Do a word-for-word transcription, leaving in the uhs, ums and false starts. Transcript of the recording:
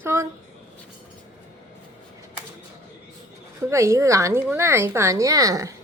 손. 그거 이거 아니구나. 이거 아니야.